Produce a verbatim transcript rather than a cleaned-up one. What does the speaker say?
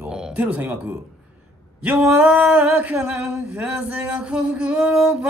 テルさん曰く、柔らかな風が吹く。